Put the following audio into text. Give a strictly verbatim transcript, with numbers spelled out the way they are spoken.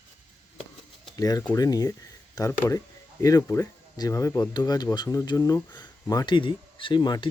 Layer করে নিয়ে তারপরে এর ওপরে যেভাবে পদ্ম গাছ বসানোর জন্য মাটি দিই, সেই মাটি।